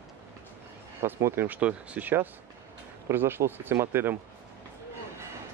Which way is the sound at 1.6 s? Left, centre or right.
Right.